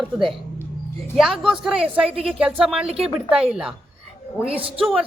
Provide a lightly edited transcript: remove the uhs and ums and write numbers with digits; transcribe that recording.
ಬರ್ತದೆ. ಯಾಕೋಸ್ಕರ SITಗೆ ಕೆಲಸ ಮಾಡಲಿಕ್ಕೆ ಬಿಡ್ತಾ ಇಲ್ಲ ಇಷ್ಟು ವರ್ಷ?